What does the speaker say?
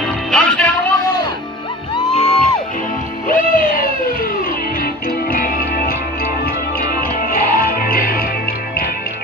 Nose down the wall!